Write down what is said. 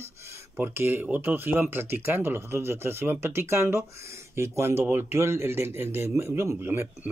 Porque otros iban platicando, los otros de atrás iban platicando, y cuando volteó yo me